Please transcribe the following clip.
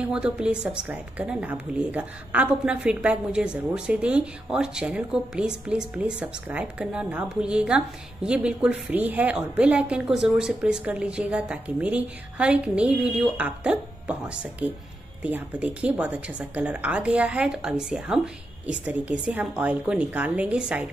हो तो please subscribe करना ना भूलिएगा। आप अपना फीडबैक मुझे ज़रूर से दें और चैनल को please please please subscribe करना ना भूलिएगा। ये बिल्कुल फ्री है और बेल आइकन को ज़रूर से प्रेस कर लीजिएगा ताकि मेरी हर एक नई वीडियो आप तक पहुंच सके। तो यहाँ पर देखिए बहुत अच्छा सा कलर आ गया है। तो अब इसे हम इस तरीके से हम ऑयल को निकाल लेंगे साइड।